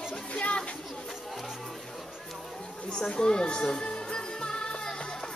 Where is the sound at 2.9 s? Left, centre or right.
Centre.